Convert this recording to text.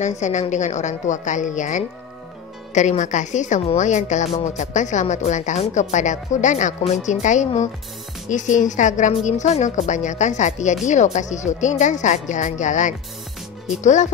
Senang dengan orang tua kalian. Terima kasih semua yang telah mengucapkan selamat ulang tahun kepadaku dan aku mencintaimu. Isi Instagram Gimsono kebanyakan saat ia di lokasi syuting dan saat jalan-jalan. Itulah.